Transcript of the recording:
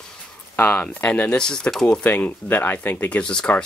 And then this is the cool thing that I think that gives this car